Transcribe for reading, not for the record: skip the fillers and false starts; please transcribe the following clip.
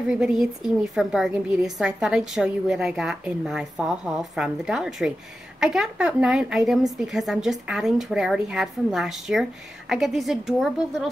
Everybody, it's Amy from Bargain Beauty. So I thought I'd show you what I got in my fall haul from the Dollar Tree. I got about 9 items because I'm just adding to what I already had from last year. I got these adorable little